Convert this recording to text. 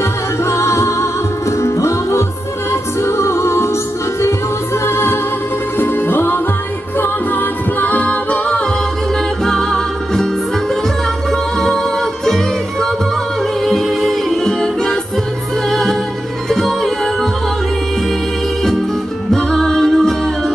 Neba, ovu sreću što ti uze, ovaj komad plavog neba, zato tako tiho boli, jer ga srce tvoje voli. Manuel.